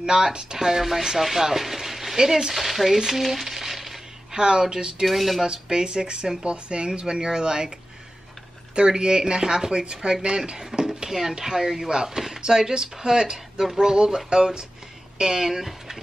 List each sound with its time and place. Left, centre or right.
0.0 s speech: right
0.7 s speech: centre
2.5 s stir: centre
3.1 s a sound: centre
4.4 s speech: right
5.0 s stir: centre
5.4 s speech: right
8.7 s speech: right; by 16.0 s centre